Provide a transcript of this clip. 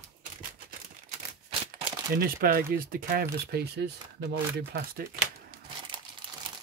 In this bag is the canvas pieces, the moulded plastic.